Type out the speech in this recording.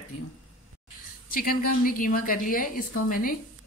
हूँ। चिकन का हमने कीमा कर लिया है, इसको मैंने।